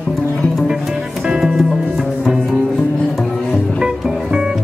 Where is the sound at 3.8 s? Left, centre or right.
Centre.